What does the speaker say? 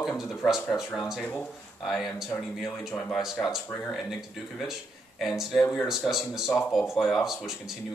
Welcome to the Press Preps Roundtable. I am Tony Mealy, joined by Scott Springer and Nick Dudukovich. And today we are discussing the softball playoffs, which continue